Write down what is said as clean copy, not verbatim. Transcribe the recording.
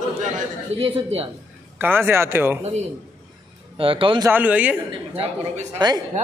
कहाँ से आते हो? कौन सा आलू है ये? है?